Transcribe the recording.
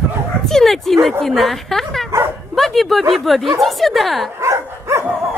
Тина, Тина, Тина. Бобби, Бобби, Бобби, иди сюда.